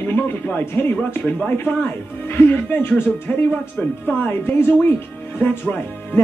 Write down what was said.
You multiply Teddy Ruxpin by 5. The Adventures of Teddy Ruxpin, 5 days a week. That's right.